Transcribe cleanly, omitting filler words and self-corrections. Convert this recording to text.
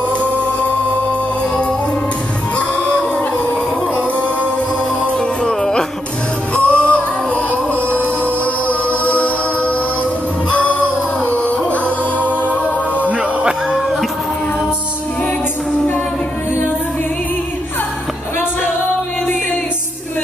No.